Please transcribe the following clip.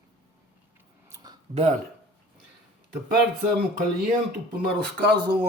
Далі. Тепер цьому клієнту понарозказував.